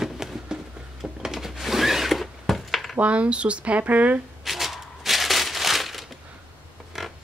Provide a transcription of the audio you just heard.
One sauce pepper.